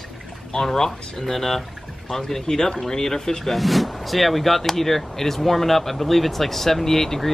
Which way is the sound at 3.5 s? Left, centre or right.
Centre.